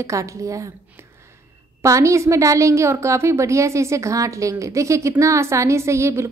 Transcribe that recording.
काट लिया है। पानी इसमें डालेंगे और काफ़ी बढ़िया से इसे घाट लेंगे। देखिए कितना आसानी से ये बिल्कुल।